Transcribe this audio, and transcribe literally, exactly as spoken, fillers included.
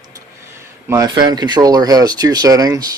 My fan controller has two settings.